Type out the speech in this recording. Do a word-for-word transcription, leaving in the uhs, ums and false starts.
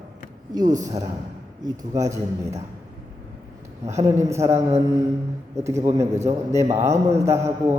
이웃사랑, 이 두 가지입니다. 하느님 사랑은 어떻게 보면 그죠? 내 마음을 다하고.